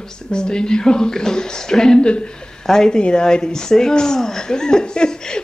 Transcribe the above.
16-year-old girl stranded. 1886. Oh, goodness.